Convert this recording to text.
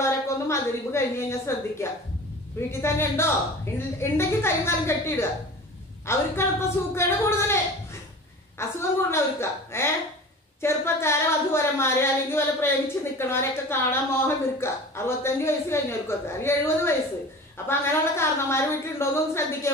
അവരൊക്കെ ഒന്ന് മഗ്‌രിബ് കഴിഞ്ഞ് കഴിഞ്ഞാൽ ശ്രദ്ധിക്കുക. വീട്ടിൽ തന്നെ ഉണ്ടോ? ഉണ്ടെങ്കിൽ കൈയും കാലും കെട്ടിയിടുക. അവർക്കാണിപ്പോ സൂക്കേട് കൂടുതലേ, അസുഖം കൂടുതൽ അവർക്ക്. ചെറുപ്പക്കാരെ വധുവരന്മാരെ അല്ലെങ്കിൽ വല്ല പ്രേമിച്ച് നിൽക്കണവരൊക്കെ കാണാൻ മോഹം നിൽക്കുക. 65 വയസ്സ് കഴിഞ്ഞവർക്കൊക്കെ, അല്ലെങ്കിൽ 70 വയസ്സ്. അപ്പൊ അങ്ങനെയുള്ള കാരണന്മാര് വീട്ടിലുണ്ടോന്നൊന്ന് ശ്രദ്ധിക്കുക.